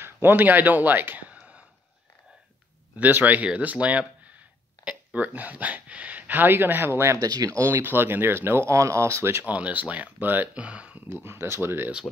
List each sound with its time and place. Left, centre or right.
0.0 s speech: right
1.4 s a sound: centre
3.0 s speech: right
7.2 s speech: right
7.6 s speech: right
9.5 s speech: centre
11.1 s speech: right